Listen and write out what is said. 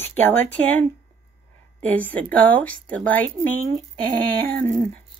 Skeleton. There's the ghost, the lightning, and